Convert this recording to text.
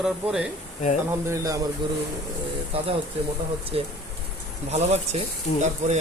করার পরে আলহামদুলিল্লাহ আমার গরু তাজা হচ্ছে, মোটা হচ্ছে, ভালো লাগছে। তারপরে।